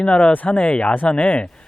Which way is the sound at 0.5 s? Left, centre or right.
Left.